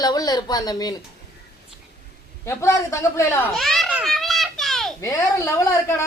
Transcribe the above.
லெவல்ல இருப்பான் இந்த மீன். எப்படா இருக்கு தங்க பிள்ளைகளா? வேற லெவலா இருக்காடா.